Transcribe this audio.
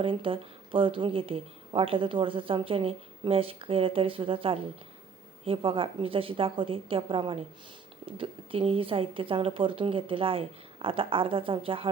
पर्यंत परतून घेते. वाटलं तर थोडंसं चमच्याने मॅश केलं तरीसुद्धा चालेल. हे बघा, मी जशी दाखवते त्याप्रमाणे तिन्ही साहित्य चांगलं परतून घेतलेलं आहे. आता अर्धा चमचा.